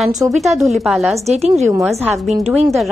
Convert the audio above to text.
And Sobhita Dhulipala's dating rumors have been doing the